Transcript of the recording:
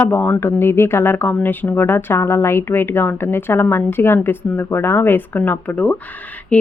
బాగుంటుంది. ఇది colour combination కూడా చాలా లైట్ వెయిట్గా ఉంటుంది, చాలా మంచిగా అనిపిస్తుంది కూడా వేసుకున్నప్పుడు.